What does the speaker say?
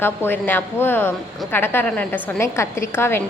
போயிருந்தேன். அப்போது கடைக்காரன்ட்ட சொன்னேன், கத்திரிக்காய்.